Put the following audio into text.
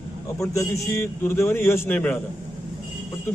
पण त्या दिवशी दुर्दैवाने यश नाही मिळालं. पण तुम्ही